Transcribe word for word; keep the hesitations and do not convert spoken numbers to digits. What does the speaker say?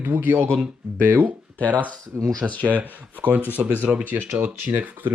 Długi ogon był. Teraz muszę się w końcu sobie zrobić jeszcze odcinek, w którym